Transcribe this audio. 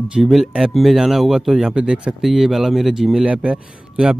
Gmail app में जाना होगा। तो यहाँ पे देख सकते हैं ये वाला मेरा जीमेल ऐप है। तो यहाँ